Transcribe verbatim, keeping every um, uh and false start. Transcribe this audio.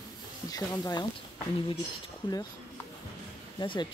Différentes variantes au niveau des petites couleurs. Là, c'est la petite.